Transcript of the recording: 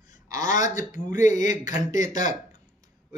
आज पूरे 1 घंटे तक।